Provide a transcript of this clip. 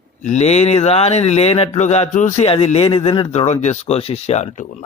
లేని దానిని లేనట్లుగా చూసి అది లేనిదని దృఢం చేసుకో శిష్య అంటూ ఉన్నారు.